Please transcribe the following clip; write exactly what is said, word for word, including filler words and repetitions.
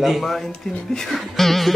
Maintindihan.